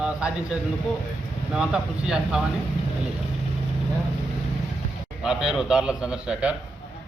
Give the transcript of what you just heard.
సాధించేందుకు మేమంతా కృషి చేస్తామని తెలియజేస్తాం. నా పేరు దార్ల చంద్రశేఖర్.